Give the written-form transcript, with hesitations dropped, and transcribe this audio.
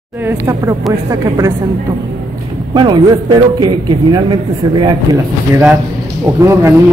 De esta propuesta que presentó. Bueno, yo espero que finalmente se vea que la sociedad o que un organismo